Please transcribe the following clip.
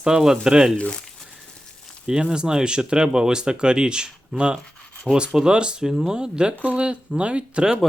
Стала дреллю. Я не знаю, чи треба ось така річ на господарстві, але деколи навіть треба.